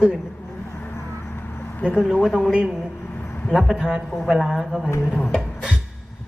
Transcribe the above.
อื่น แล้วก็รู้ว่าต้องเล่น รับประทานปูปลาร้าเข้าไปนะโถ